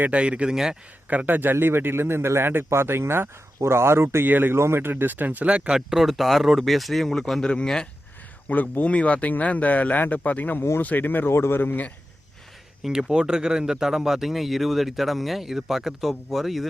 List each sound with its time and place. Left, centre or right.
0.1 s speech: right
0.5 s speech: centre
1.3 s speech: right
4.3 s speech: right
4.5 s speech: right
5.1 s speech: right
5.5 s speech: right
6.0 s speech: centre
7.4 s speech: centre
8.4 s speech: left
11.3 s speech: left
11.6 s speech: left
12.9 s speech: centre